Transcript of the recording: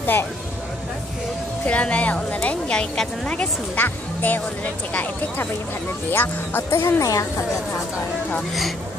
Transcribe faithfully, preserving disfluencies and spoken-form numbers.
네. 그러면 오늘은 여기까지만 하겠습니다. 네, 오늘은 제가 에펠탑을 봤는데요. 어떠셨나요? 감사합니다. 더.